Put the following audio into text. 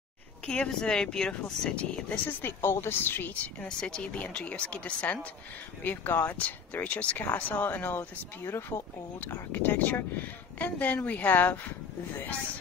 Kiev is a very beautiful city. This is the oldest street in the city, the Andreevsky Descent. We've got the Richard's Castle and all of this beautiful old architecture. And then we have this.